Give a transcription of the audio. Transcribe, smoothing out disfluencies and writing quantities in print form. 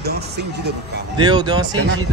Deu uma acendida no carro. Deu uma acendida.